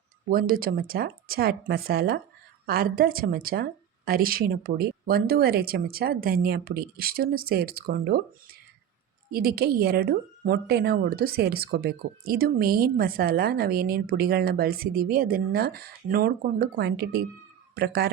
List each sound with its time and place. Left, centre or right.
0.3 s speech: right
9.3 s speech: right